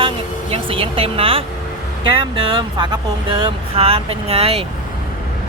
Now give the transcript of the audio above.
ยังสียังเต็มนะ แก้มเดิม ฝากระโปรงเดิม คานเป็นไง